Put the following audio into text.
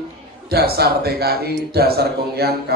Dasar TKI, dasar Kongyan.